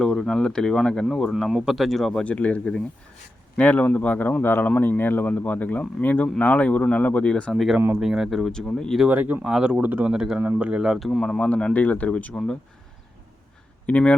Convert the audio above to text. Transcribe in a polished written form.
ஒரு நல்ல தெளிவான கன்று ஒரு 35 ரூபா பட்ஜெட்டில் இருக்குதுங்க. நேரில் வந்து பார்க்குறவங்க தாராளமாக நீங்கள் நேரில் வந்து பார்த்துக்கலாம். மீண்டும் நாளை ஒரு நல்ல பதிவில் சந்திக்கிறோம் அப்படிங்கிறத தெரிவிச்சுக்கொண்டு, இது வரைக்கும் ஆதரவு கொடுத்துட்டு வந்திருக்கிற நண்பர்கள் எல்லாத்துக்கும் மனமார்ந்த நன்றிகளை தெரிவிச்சுக்கொண்டு, இனிமேல்.